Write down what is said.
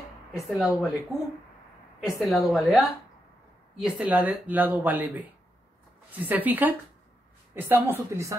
Este lado vale Q, este lado vale A y este lado vale B. Si se fijan, estamos utilizando